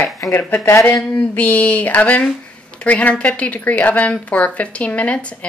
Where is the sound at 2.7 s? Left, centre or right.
Centre.